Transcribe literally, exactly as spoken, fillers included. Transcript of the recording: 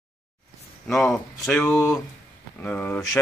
No, přeju všem.